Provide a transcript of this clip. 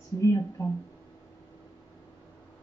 Светка.